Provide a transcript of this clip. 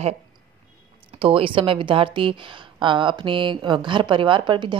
है। तो इस समय विद्यार्थी अपने घर परिवार पर भी ध्यान।